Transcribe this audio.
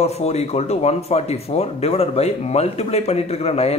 4 equal to 144 divided by multiply பண்ணிட்டு இருக்கிற 9.